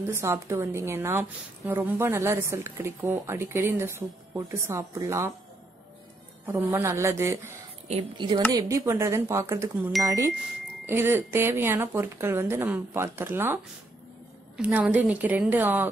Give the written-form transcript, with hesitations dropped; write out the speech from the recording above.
சாப்பிட்டு வந்தீங்கன்னா ரொம்ப நல்லா ரிசல்ட் கிடைக்கும். அடிக்கடி இந்த சூப் போட்டு சாப்பிடலாம், ரொம்ப நல்லது. இது வந்து எப்படி பண்றதுன்னு பாக்குறதுக்கு முன்னாடி இது தேவையான பொருட்கள் வந்து நம்ம பார்த்துடலாம். நான் வந்து இன்னைக்கு 2